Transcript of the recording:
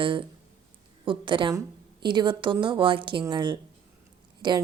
ഉത്തരം 21 വാക്യങ്ങൾ.